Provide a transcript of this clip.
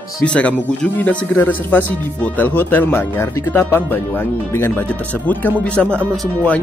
Bisa kamu kunjungi dan segera reservasi di Hotel Hotel Manyar di Ketapang, Banyuwangi. Dengan budget tersebut kamu bisa makan semuanya.